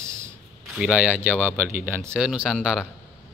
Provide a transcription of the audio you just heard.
Wilayah Jawa, Bali, dan senusantara.